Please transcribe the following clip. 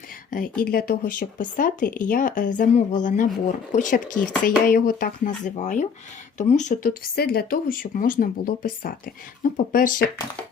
І для того, щоб писати, я замовила набор початківця, я його так називаю, тому що тут все для того, щоб можна було писати. Ну, по-перше,